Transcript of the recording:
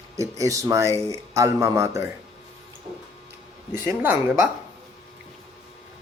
It is my alma mater. The same lang, di ba?